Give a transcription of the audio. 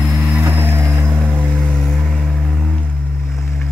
(no speech)